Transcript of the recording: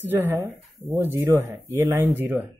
जो है वो 0 है, ये लाइन 0 है।